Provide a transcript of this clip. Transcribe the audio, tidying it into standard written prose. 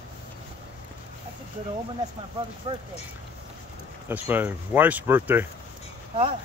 That's a good omen. That's my brother's birthday. That's my wife's birthday. Huh?